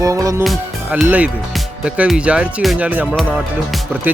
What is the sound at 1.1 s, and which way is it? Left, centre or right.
Music, right.